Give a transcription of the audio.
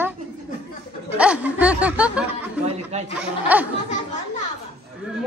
कहिले काहीँ।